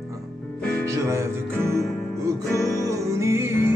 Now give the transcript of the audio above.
Je rêve de Kukuni.